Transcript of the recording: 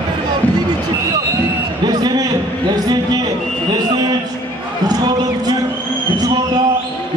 Deste 1, deste 2, deste 3, küçük orta küçük, küçük orta.